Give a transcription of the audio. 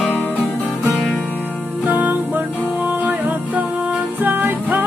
Nang ban ruai atan zai.